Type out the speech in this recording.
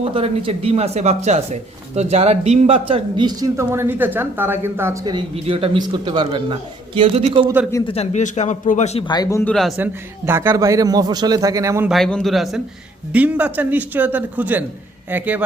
কবুতরের নিচে ডিম আছে, বাচ্চা আছে। তো যারা ডিম বাচ্চা নিশ্চিন্ত মনে নিতে চান তারা কিন্তু আজকের এই ভিডিওটা মিস করতে পারবেন না। কেউ যদি কবুতর কিনতে চান, বিশেষ করে আমার প্রবাসী ভাই বন্ধুরা আছেন, ঢাকার বাইরে মফস্বলে থাকেন এমন ভাই বন্ধুরা আছেন, ডিম বাচ্চা নিশ্চয়তা খুঁজেন, একেবারে।